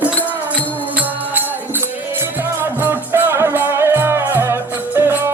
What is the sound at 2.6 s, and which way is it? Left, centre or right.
Music, right.